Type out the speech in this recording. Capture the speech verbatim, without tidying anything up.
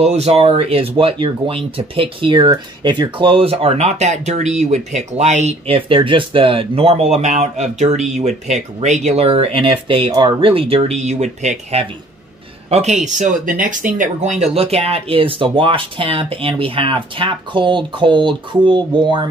Clothes are is what you're going to pick here. If your clothes are not that dirty, you would pick light. If they're just the normal amount of dirty, you would pick regular. And if they are really dirty, you would pick heavy. Okay, so the next thing that we're going to look at is the wash temp, and we have tap cold, cold, cool, warm,